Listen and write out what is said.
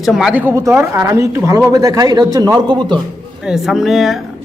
হচ্ছে মাদি কবুতর, আর আমি একটু ভালোভাবে দেখাই, এটা হচ্ছে নর কবুতর। সামনে।